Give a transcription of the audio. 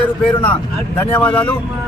పేరు పేరున ధన్యవాదాలు.